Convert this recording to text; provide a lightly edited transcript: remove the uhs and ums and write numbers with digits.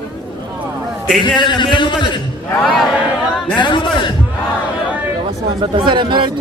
Eyio nere Nyamira motagete? Nere motagete?